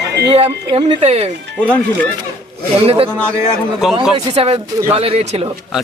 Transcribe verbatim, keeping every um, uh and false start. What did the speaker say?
এমনিতে প্রধান ছিল, এমনিতে কংগ্রেস হিসাবে দলের এ ছিল।